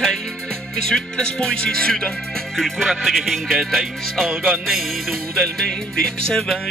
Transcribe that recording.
Häid, mis ütles poisi süda, küll kurat tegi hinge täis, aga neidudel meeldib see.